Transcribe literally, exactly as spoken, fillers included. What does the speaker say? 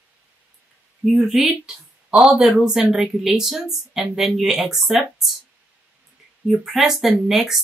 You read all the rules and regulations and then you accept. You press the next.